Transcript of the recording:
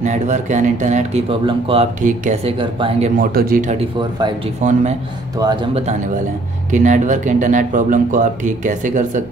Network and internet की problem को आप ठीक कैसे कर पाएंगे Moto G34 5G phone में, तो आज हम बताने वाले हैं कि network internet problem को आप ठीक कैसे कर सकते।